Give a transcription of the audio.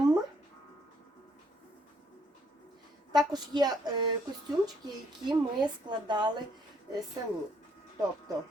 Також є костюмчики, які ми складали самі. Тобто.